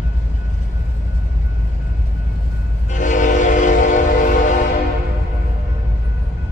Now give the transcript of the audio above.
(no speech)